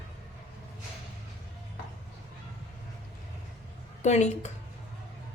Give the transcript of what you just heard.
कणिक.